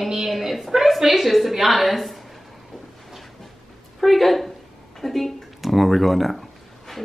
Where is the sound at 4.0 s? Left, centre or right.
Centre.